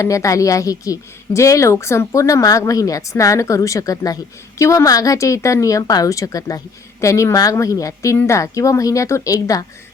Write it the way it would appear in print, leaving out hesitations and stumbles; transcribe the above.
करण्यात आली आहे की जे लोक संपूर्ण माघ महिन्यात स्नान करू शकत नाही किंवा माघाचे इतर नियम पाळू शकत नाही, त्यांनी माघ महिन्यात तीनदा किंवा महिन्यातून एकदा.